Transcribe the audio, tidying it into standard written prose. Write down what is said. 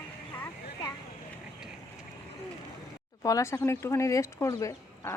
পলাশ এখন একটুখানি রেস্ট করবে।